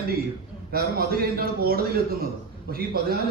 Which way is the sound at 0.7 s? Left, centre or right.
Right.